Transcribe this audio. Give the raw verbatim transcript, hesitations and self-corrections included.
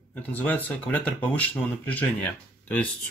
Это называется аккумулятор повышенного напряжения. То есть